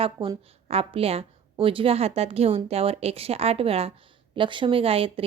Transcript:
टाकून आपल्या उजव्या हातात घेऊन त्यावर 108 वेळा लक्ष्मी गायत्री.